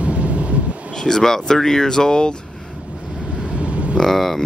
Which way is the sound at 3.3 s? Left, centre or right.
Right.